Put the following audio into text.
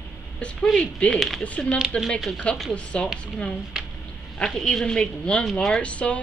It's pretty big. It's enough to make a couple of sauce, you know. I could either make one large sauce.